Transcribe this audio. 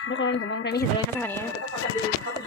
ทุกคนผมมองอะไรไม่เห็นเลยครับจังหวะนี้